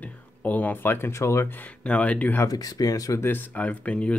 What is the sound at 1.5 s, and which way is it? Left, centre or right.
Speech, left.